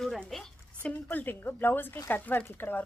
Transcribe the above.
చూడండి, simple thing, బ్లౌజ్కి cut work ఇక్కడ వరకు.